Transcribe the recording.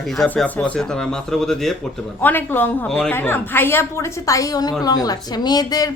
হিজাবে আপু আছে, তারা মাত্রা বোধ দিয়ে পড়তে পারবে। অনেক লং হবে, তাই না? ভাইয়া পরেছে তাই অনেক লং লাগছে। মেয়েদের।